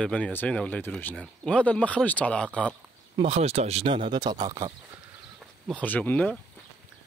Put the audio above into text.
بنيه زينة ولا يديروا جنان. وهذا المخرج تاع العقار، المخرج تاع الجنان هذا تاع العقار، نخرجوا منه.